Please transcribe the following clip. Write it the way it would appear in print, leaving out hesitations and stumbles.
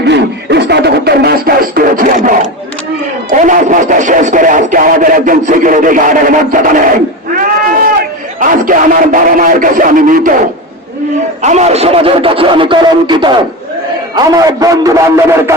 Degree, স্নাতকোত্তর masters করেছি আমরা। অনার্স মাস্টার্স শেষ করে আজকে আমাদের একজন সিকিউরিটি গার্ডের মর্যাদা নেই। আজকে আমার বাবা মায়ের কাছে আমি মৃত, আমার সমাজের কাছে আমি কলঙ্কিত, আমার বন্ধু বান্ধবের কাছে।